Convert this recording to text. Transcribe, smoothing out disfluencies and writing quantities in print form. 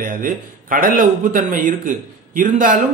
கிடையாது. கடல்ல உப்புத்தன்மை இருக்கு, இருந்தாலும்.